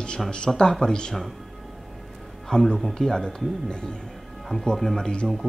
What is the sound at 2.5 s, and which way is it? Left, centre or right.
Speech, centre.